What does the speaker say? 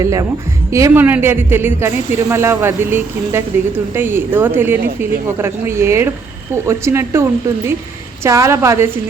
వెళ్ళాము. ఏమోనండి అది తెలియదు, కానీ తిరుమల వదిలి కిందకి దిగుతుంటే ఏదో తెలియని ఫీలింగ్, ఒక రకంగా ఏడుపు వచ్చినట్టు ఉంటుంది. చాలా బాధేసింది.